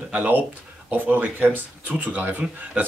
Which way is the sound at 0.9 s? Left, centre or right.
Right.